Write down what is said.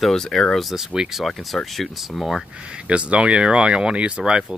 Those arrows this week so I can start shooting some more. Because don't get me wrong, I want to use the rifle.